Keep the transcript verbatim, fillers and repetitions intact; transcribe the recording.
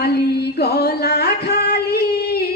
খালি গলা খালি।